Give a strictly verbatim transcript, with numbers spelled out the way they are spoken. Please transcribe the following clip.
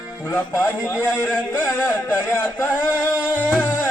तुला पाहिली आई रंकाळा तळ्यात.